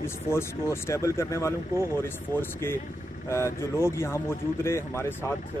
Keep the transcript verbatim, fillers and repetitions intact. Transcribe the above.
इस फोर्स को स्टेबल करने वालों को और इस फोर्स के जो लोग यहाँ मौजूद रहे हमारे साथ।